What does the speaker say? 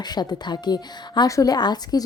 সাথে থাকে। আসলে আজকে।